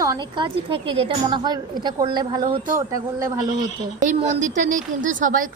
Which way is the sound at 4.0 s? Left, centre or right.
Right.